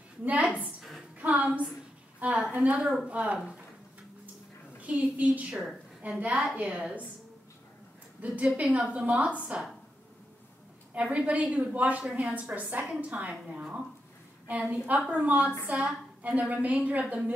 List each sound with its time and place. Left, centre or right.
0.2 s a woman's voice: right
0.5 s a sound: left
1.2 s a sound: right
2.2 s a woman's voice: right
4.7 s a woman's voice: right
5.5 s a woman's voice: centre
6.0 s a woman's voice: right
8.2 s a woman's voice: right
11.0 s a woman's voice: right
12.0 s a woman's voice: centre
12.3 s a woman's voice: right